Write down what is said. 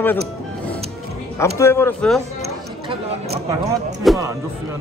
에서 압도해버렸어요? 아까 형한테만 안 줬으면.